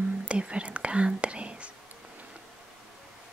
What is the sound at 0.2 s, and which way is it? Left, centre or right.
Whispering, right.